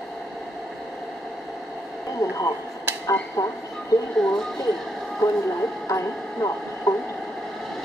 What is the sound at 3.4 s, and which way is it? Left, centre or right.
Speech, left.